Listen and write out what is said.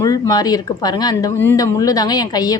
முள் மாதிரி இருக்குது பாருங்கள். இந்த முள் தாங்க என் கையை.